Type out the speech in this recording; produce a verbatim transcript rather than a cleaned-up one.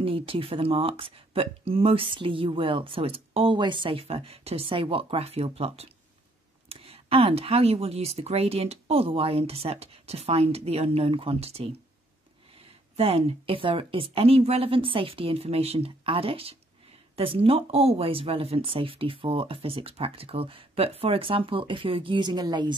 Need to for the marks, but mostly you will, so it's always safer to say what graph you'll plot and how you will use the gradient or the y-intercept to find the unknown quantity. Then, if there is any relevant safety information, add it. There's not always relevant safety for a physics practical, but for example, if you're using a laser,